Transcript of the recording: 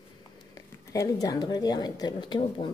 realizzando praticamente l'ultimo punto.